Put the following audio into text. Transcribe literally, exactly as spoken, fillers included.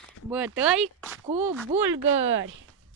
Bătăi cu bulgări.